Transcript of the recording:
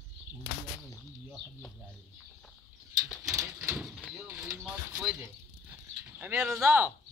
امیر رضا.